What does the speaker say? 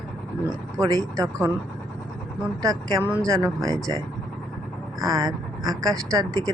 পড়ি তখন মনটা কেমন যেন হয়ে যায়। আর আকাশটার দিকে।